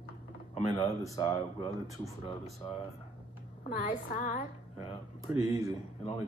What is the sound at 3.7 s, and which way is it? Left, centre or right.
Speech, left.